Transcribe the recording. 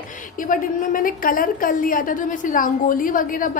ये, बट इनमें मैंने कलर कर लिया था तो मैं इसे रंगोली वगैरह।